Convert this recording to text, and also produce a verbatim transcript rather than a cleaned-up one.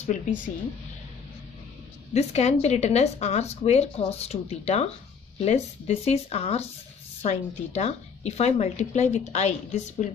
Will be C. This can be written as r square cos two theta plus this is r sin theta. If I multiply with I, this will